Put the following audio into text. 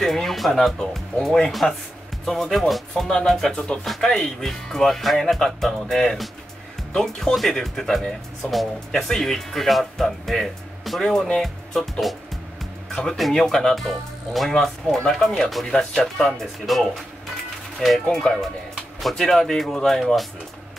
てみようかなと思います。でもそんななんかちょっと高いウィッグは買えなかったので、ドン・キホーテで売ってたね、その安いウィッグがあったんで、それをねちょっとかぶってみようかなと思います。もう中身は取り出しちゃったんですけど、今回はねこちらでございます。